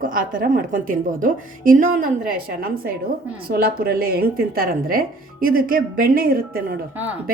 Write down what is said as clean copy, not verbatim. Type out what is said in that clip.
ಆ ಥರ ಮಾಡ್ಕೊಂಡು ತಿನ್ಬೋದು. ಇನ್ನೊಂದಂದ್ರೆ ಆಶಾ, ನಮ್ಮ ಸೈಡು ಸೋಲಾಪುರಲ್ಲಿ ಹೆಂಗ್ ತಿಂತಾರಂದ್ರೆ, ಇದಕ್ಕೆ ಬೆಣ್ಣೆ ಇರುತ್ತೆ ನೋಡು.